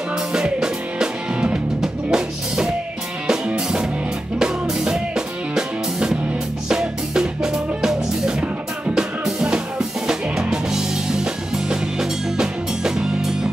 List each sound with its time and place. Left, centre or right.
0.3 s music: centre